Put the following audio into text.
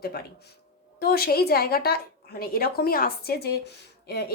পারি। তো সেই জায়গাটা মানে এরকমই আসছে যে।